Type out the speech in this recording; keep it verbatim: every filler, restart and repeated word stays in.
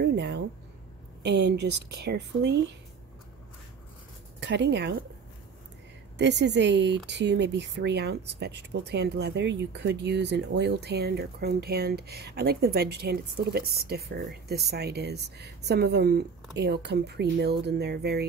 Now and just carefully cutting out. This is a two, maybe three ounce vegetable tanned leather. You could use an oil tanned or chrome tanned. I like the veg tanned. It's a little bit stiffer, this side is. Some of them, you know, come pre-milled and they're very